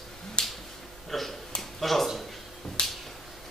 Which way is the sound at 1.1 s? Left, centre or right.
Centre.